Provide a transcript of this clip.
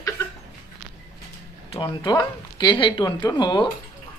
टुनटुन के है टुनटुन हो?